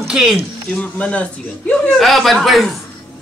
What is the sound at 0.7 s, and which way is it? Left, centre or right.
A man's voice, centre.